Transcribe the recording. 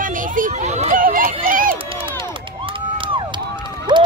Macy. Go, Macy!